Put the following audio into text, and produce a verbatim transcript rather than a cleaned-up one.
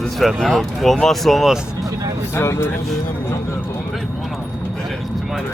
Lütfen duymak. Olmazsa olmaz. Israrlarına dayanamıyorum.